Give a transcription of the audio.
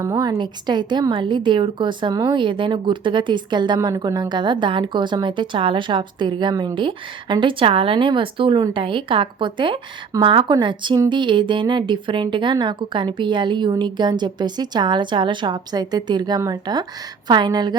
And next అయితే మళ్ళీ దేవుడి కోసము ఏదైనా గుర్తుగా తీసుకెళ్దాం అనుకున్నాం కదా, దానికోసం అయితే చాలా షాప్స్ తిరిగామండి. అంటే చాలానే వస్తువులు ఉంటాయి, కాకపోతే మాకు నచ్చింది ఏదైనా డిఫరెంట్గా నాకు కనిపించాలి, యూనిక్గా అని చెప్పేసి చాలా చాలా షాప్స్ అయితే తిరిగామట. ఫైనల్గా.